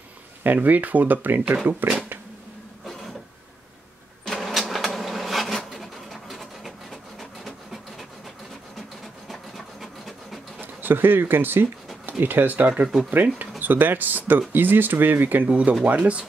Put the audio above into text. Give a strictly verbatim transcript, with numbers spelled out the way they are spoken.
and wait for the printer to print. So here you can see it has started to print. So that's the easiest way we can do the wireless.